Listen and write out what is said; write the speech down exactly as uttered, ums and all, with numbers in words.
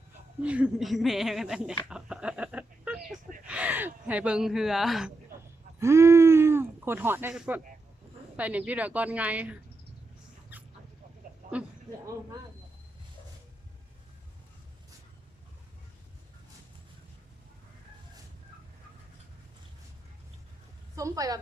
แม่กันนั่นแหละ ให้เบิ่งเหือ อืมโคตรฮอตได้ทุกคน ใส่นี่พี่เดือก่อนไง อืม สมไปแบบ